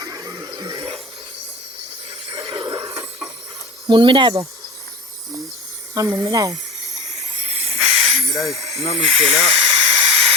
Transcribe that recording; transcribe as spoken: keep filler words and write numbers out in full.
หมุนไม่ได้บ่ มันหมุนไม่ได้ ไม่ได้นั่นมันเสียแล้ว